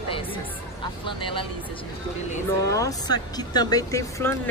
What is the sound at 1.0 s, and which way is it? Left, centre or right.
Speech, centre.